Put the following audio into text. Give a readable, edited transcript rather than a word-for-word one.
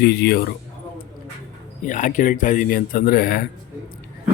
ಮೋದಿಜಿಯವರು. ಯಾಕೆ ಹೇಳ್ತಾ ಇದ್ದೀನಿ ಅಂತಂದರೆ.